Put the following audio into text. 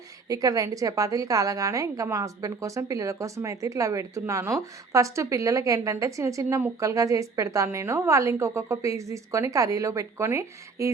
ఇక్కడ 2 చపాతీలు కాలగానే ఇంకా మా హస్బెండ్ కోసం, పిల్లల కోసం అయితే ఇట్లా పెడుతున్నాను. ఫస్ట్ పిల్లలకి ఏంటంటే చిన్న చిన్న ముక్కలుగా చేసి పెడతాను నేను. వాళ్ళు ఇంకొక్కొక్క పీస్ తీసుకొని కర్రీలో పెట్టుకొని.